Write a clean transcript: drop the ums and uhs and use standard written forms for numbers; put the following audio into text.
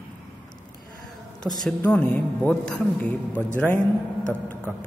तो सिद्धों ने बौद्ध धर्म के वज्रायन तत्व का